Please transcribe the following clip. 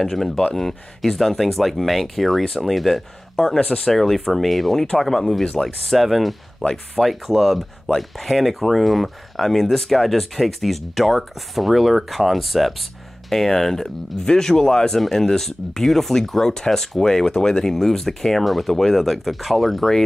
Benjamin Button. He's done things like Mank here recently that aren't necessarily for me, but when you talk about movies like Seven, like Fight Club, like Panic Room, I mean, this guy just takes these dark thriller concepts and visualize them in this beautifully grotesque way with the way that he moves the camera, with the way that the color grade.